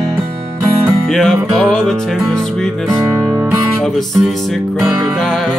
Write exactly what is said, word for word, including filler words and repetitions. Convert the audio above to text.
You have all the tender sweetness of a seasick crocodile.